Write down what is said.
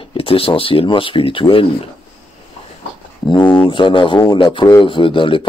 est essentiellement spirituel. Nous en avons la preuve dans les